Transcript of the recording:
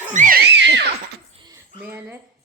મેં એને.